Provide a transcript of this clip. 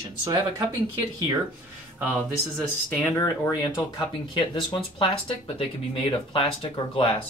So I have a cupping kit here. This is a standard Oriental cupping kit. This one's plastic, but they can be made of plastic or glass.